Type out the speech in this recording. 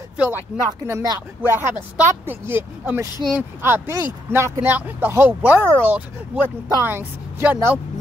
Feel like knocking them out. Where I haven't stopped it yet. A machine I be knocking out the whole world with things, you know.